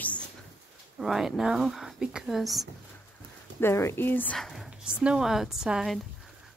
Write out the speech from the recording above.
Right now because there is snow outside.